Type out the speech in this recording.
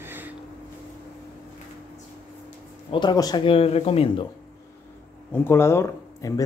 Otra cosa que recomiendo, un colador, en vez